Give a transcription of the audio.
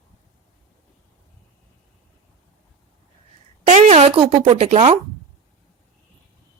தேவையான அளவுக்கு உப்பு போட்டுக்கலாம்.